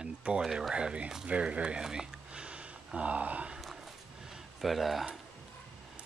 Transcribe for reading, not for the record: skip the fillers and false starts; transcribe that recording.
And boy, they were heavy. Very, very heavy. But